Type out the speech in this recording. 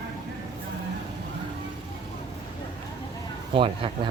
ฮ้อนคักนะครั